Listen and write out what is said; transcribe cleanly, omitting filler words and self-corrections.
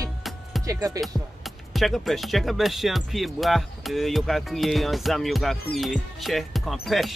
Tjèkanpèch-la? Tjèkanpèch. Tjèkanpèch sé an pyébwa yo ka kriyé, an zam yo ka kriyé tjèkanpèch.